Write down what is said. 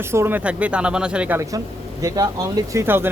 শোরুমে থাকবে তানাবানা শাড়ি কালেকশন, যেটা অনলি 3000।